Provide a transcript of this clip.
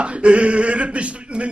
يا ريتني.